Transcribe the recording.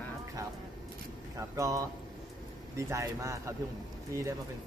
ครับ ครับก็ ดีใจมากครับที่ผมที่ได้มาเป็น